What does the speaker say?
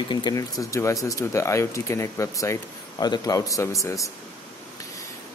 You can connect such devices to the IoTConnect website or the cloud services.